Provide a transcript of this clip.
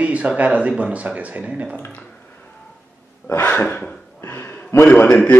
सरकार अझै बन्न सकेको छैन है नेपालमा। मैले भने त्यो।